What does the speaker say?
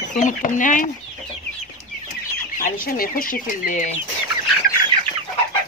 افرموا الثوم ناعم علشان ما يخش في.